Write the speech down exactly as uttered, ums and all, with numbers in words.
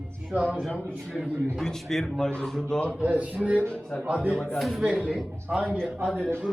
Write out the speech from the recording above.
Şu an hocam üç bir gibi. üç bir Marina Judo. Evet, şimdi Serkan Hocama adel siz belli. Hangi adele.